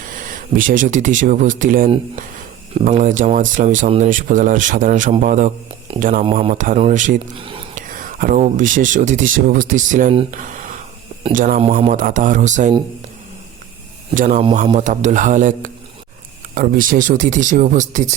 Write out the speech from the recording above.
বিশেষ অতিথি হিসেবে উপস্থিত ছিলেন বাংলাদেশ জামায়াতে ইসলামী চন্দনাইশ উপজেলার সাধারণ সম্পাদক জনাব মোহাম্মদ হারুন রশিদ। আরও বিশেষ অতিথি হিসেবে উপস্থিত ছিলেন জনাব মোহাম্মদ আতাহার হোসেন, জনাব মোহাম্মদ আব্দুল হালেক। আর বিশেষ অতিথি হিসেবে উপস্থিত।